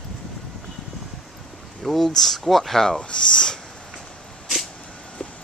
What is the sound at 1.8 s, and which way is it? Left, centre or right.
Speech, centre.